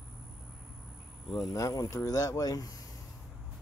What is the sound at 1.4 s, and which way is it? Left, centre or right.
Speech, left.